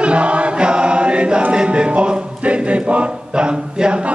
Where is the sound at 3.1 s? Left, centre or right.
Right.